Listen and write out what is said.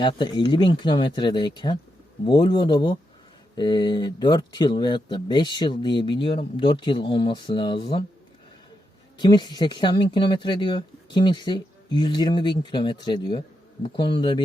Veyahut da 50 bin kilometredeyken Volvo'da bu 4 yıl veyahut da 5 yıl diye biliyorum. 4 yıl olması lazım. Kimisi 80 bin kilometre diyor. Kimisi 120 bin kilometre diyor. Bu konuda bir